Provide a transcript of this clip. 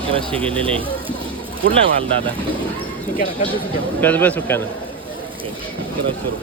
1100 गेलेले. कुठला आहे माल दादा? कसबा सुक्याना. 1100 रुपये.